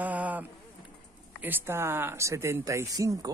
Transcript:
Esta 75.